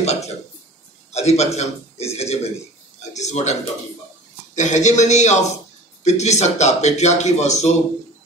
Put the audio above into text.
Adhipatyam. Adhipatyam is hegemony. This is what I'm talking about. The hegemony of Pitri Satta, patriarchy, was so